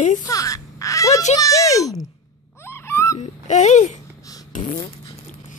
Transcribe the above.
What you doing? Eh?